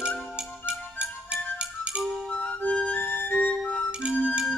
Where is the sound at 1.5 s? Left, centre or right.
Right.